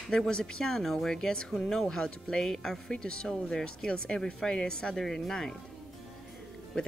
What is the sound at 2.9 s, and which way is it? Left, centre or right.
Speech, left.